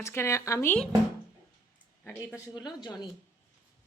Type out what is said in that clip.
মাঝখানে আমি, আর এই পাশে হলো জনি।